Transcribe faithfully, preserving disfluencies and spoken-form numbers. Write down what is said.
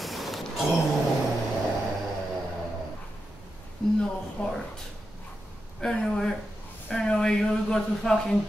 No heart. Anyway, anyway, you go to fucking.